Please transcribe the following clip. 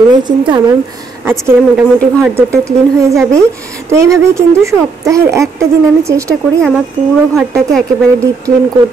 কিন্তু আমার আজকের মোটামুটি ঘরদোরটা ক্লিন হয়ে যাবে। তো এইভাবেই কিন্তু সপ্তাহের একটা দিন আমি চেষ্টা করি আমার পুরো ঘরটাকে একেবারে ডিপ ক্লিন করতে।